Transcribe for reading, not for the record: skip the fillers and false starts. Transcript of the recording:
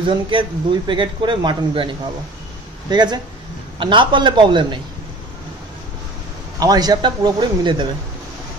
দুজনকে 2 প্যাকেট করে মাটন বিরিয়ানি খাওয়াবো, ঠিক আছে? আর না পারলে প্রবলেম নেই, আমার হিসাবটা পুরোপুরি মিলে দেবে।